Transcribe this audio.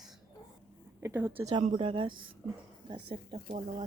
এটা হচ্ছে জাম্বুরা গাছ, গাছে একটা ফলও।